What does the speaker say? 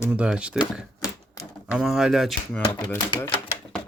Bunu da açtık. Ama hala çıkmıyor arkadaşlar.